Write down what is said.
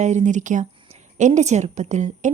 ആയിരുന്നിരിക്കാം. എന്റെ ചെറുപ്പത്തിൽ.